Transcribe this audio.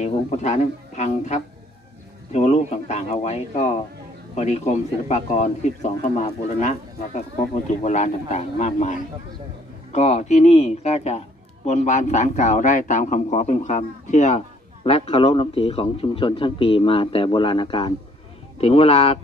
องค์ประธานนั้นพังทับ เทวรูปต่างๆเอาไว้ก็พอดีกรมศิลปากรที่2เข้ามาบูรณะแล้วก็พบวัตถุโบราณต่างๆ มากมาย ก็ที่นี่ก็จะบนบานศาลกล่าวได้ตามคำขอเป็นความเชื่อและเคารพนับถือของชุมชนช่างปีมาแต่โบราณกาล ถึงเวลา